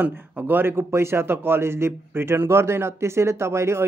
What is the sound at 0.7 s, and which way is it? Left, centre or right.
Speech, right.